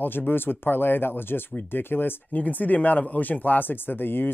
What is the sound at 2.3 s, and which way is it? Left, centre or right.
Speech, left.